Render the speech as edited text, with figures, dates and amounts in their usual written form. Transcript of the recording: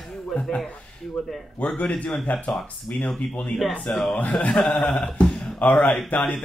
You were there. You were there. We're good at doing pep talks. We know people need them. So, all right, Tanya.